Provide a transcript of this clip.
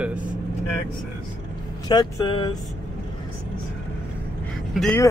Texas. Texas. Do you